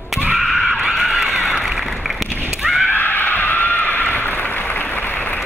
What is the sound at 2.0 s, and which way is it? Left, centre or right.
Run, centre.